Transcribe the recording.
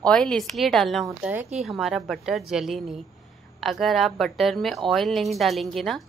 Oil इसलिए डालना होता है कि हमारा बटर जले नहीं। अगर आप बटर में ऑयल नहीं डालेंगे ना।